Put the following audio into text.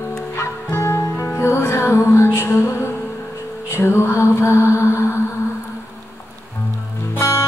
有他完成就好吧。